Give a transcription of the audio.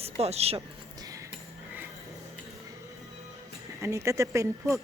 Sport Shop อันนี้ก็จะเป็นพวก